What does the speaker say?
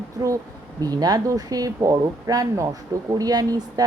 বিনা দোষে পরপ্রাণ নষ্ট করিয়া নিস্তার।